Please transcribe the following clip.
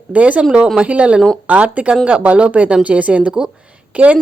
దేశంలో మహిళలను ఆర్థికంగా బలోపేతం చేసేందుకు కేంద్ర.